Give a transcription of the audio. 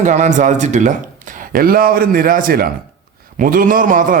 കാണാൻ സാധിച്ചിട്ടില്ല. എല്ലാവരും നിരാശയിലാണ്. മുതിർന്നവർ മാത്രം.